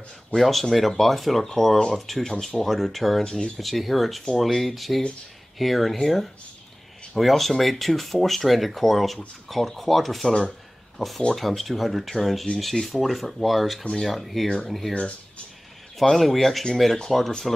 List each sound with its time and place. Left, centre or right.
0.4 s speech: centre
15.0 s speech: left
16.0 s speech: centre